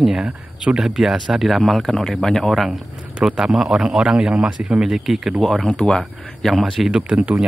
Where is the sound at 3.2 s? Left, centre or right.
Centre.